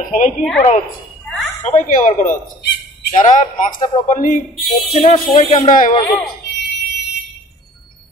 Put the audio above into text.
সবাইকেই করা হচ্ছে, সবাইকে অ্যাওয়ার করা হচ্ছে। যারা মাস্কটা প্রপারলি করছে না, সবাইকে আমরা অ্যাওয়ার করছি।